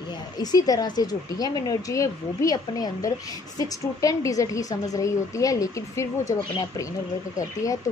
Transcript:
है। इसी तरह से जो डीएम एनर्जी है वो भी अपने अंदर 6 to 10 digit ही समझ रही होती है, लेकिन फिर वो जब अपने आप पर इनर वर्क करती है तो।